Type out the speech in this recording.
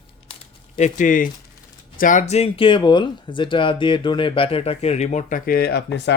একটি charging cable, যেটা দিয়ে ড্রোনের ব্যাটারিটাকে, রিমোটটাকে আপনি।